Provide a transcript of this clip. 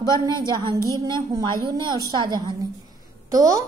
अकबर ने, जहांगीर ने, हुमायूं ने और शाहजहां ने। तो।